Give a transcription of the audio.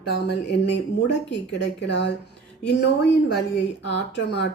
என்னை முடக்கி கிடக்கிறாள். இந்நோயின் வலியை ஆற்ற.